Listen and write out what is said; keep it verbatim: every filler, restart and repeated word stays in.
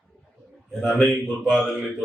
என் அன்னையின் பொற்பாதங்களை.